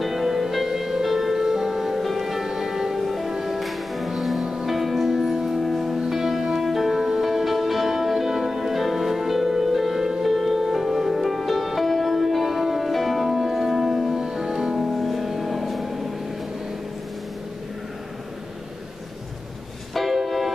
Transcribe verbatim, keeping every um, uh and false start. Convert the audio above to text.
(no speech)